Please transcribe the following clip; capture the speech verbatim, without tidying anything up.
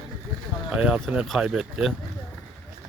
Hayatını kaybetti.